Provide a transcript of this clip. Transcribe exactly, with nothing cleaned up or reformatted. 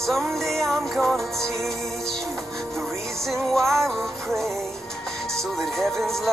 Someday I'm gonna teach you the reason why we pray, so that heaven's love.